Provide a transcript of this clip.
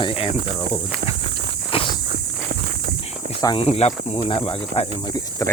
End road. Isang lap muna bago tayo mag-stretch.